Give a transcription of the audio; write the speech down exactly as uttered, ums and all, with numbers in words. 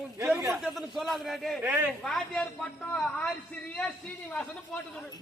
எலும்பு சொல்லாதடா டேய். டேய். வாத்தியார் பட்டம் ஆறு சிறிய சீனிவாசன் போட்டுக்கணும்.